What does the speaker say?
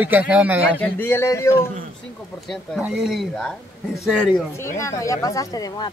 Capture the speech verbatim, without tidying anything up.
Qué feo me veo. Aquel día le dio un cinco por ciento de posibilidad. ¿En serio? Sí, nano, ya pasaste de moda.